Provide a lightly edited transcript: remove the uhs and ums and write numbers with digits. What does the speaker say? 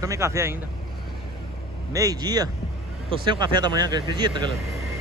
Tomei café ainda. Meio-dia. Tô sem o café da manhã, acredita, galera?